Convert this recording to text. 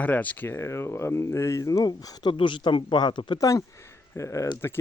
Гречки. Ну, тут дуже там багато питань. Таких.